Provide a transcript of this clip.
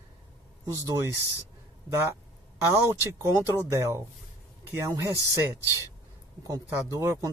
Os dois, da Alt Ctrl Del, que é um reset. O computador, quando